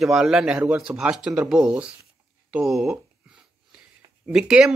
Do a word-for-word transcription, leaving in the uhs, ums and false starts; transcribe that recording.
Jawaharlal Nehru और सुभाष चंद्र बोस तो became.